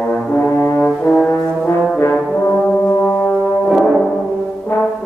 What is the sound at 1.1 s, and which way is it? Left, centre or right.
Brass instrument, left.